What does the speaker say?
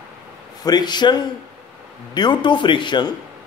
Friction, due to friction.